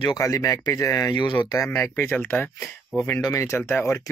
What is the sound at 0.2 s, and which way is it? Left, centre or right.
Speech, left.